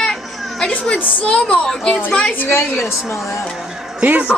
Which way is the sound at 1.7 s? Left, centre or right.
Centre.